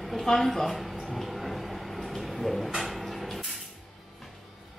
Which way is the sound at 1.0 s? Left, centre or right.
Centre.